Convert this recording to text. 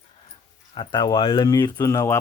आता वाळलं मिरचू न.